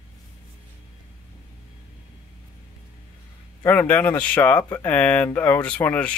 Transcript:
Alright, I'm down in the shop and I just wanted to